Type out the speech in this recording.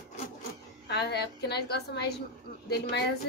É porque nós gostamos mais dele mais.